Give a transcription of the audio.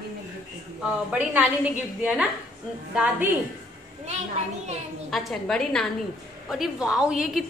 बड़ी नानी ने गिफ्ट दिया ना, दादी? नहीं, बड़ी नानी। अच्छा, बड़ी नानी। और ये वाओ, ये कितना।